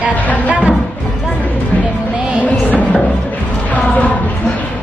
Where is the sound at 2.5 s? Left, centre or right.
Left.